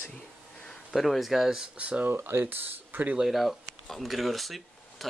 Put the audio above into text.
But anyways, guys, so it's pretty late out. I'm gonna go to sleep.